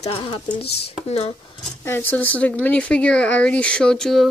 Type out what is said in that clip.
That happens, you know. And so this is the minifigure I already showed you.